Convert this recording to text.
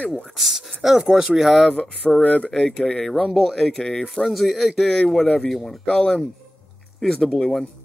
It works. And of course we have Furib, aka Rumble, aka Frenzy, aka whatever you want to call him. He's the blue one.